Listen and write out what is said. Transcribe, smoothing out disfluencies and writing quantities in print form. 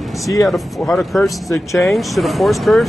See how the curves they change to the force curves?